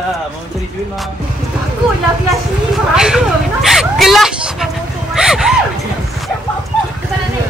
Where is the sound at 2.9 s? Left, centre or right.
Centre.